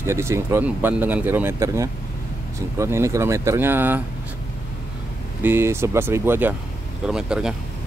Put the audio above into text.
Jadi sinkron ban dengan kilometernya sinkron. Ini kilometernya di 11.000 aja kilometernya.